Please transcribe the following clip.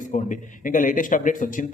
చేసుకోండి. ఇంకా latest updates వచ్చిన.